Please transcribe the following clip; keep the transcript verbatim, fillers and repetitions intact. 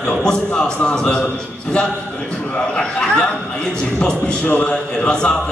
Muzikál s názvem Jan, Jan a Jindřich Pospíšilové je dvacátého.